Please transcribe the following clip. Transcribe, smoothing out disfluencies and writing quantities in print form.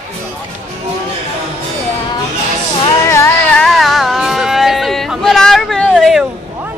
But I really want.